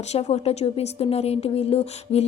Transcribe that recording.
వర్ష photo చూపిస్తున్నారేంటి వీళ్ళు? వీళ్ళు?